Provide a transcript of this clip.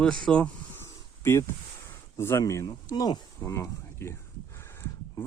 Колесо під заміну. Ну, воно і.